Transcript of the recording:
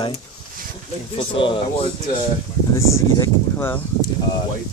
I want And this is Edek. Hello. White.